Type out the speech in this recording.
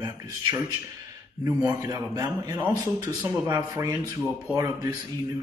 Baptist Church, New Market, Alabama, and also to some of our friends who are part of this eNews